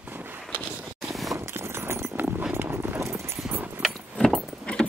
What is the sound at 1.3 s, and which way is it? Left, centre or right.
Horse, right.